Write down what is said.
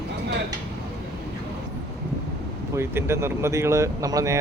അപ്പോൾ ഇതിന്റെ നിർമ്മിതികൾ നമ്മൾ.